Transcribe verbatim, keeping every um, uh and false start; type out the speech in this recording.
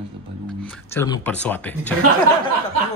The balloon. चल हम लोग परसों आते हैं, चलो।